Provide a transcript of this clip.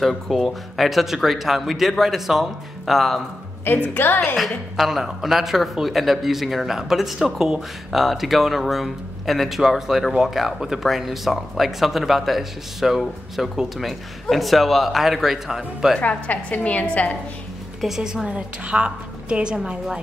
So cool. I had such a great time. We did write a song. It's good. I don't know. I'm not sure if we'll end up using it or not, but it's still cool to go in a room and then 2 hours later walk out with a brand new song. Like, something about that is just so, so cool to me. And so I had a great time. But Trav texted me and said, this is one of the top days of my life.